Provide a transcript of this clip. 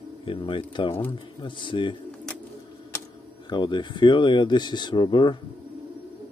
in my town. Let's see how they feel. Yeah, this is rubber.